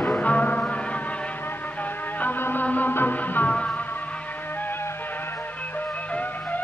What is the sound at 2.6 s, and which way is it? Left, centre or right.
Music, left.